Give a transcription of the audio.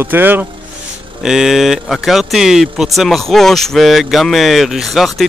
יותר. עקרתי פה צמח ראש וגם רכרכתי.